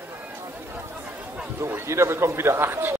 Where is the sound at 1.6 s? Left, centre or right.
Right.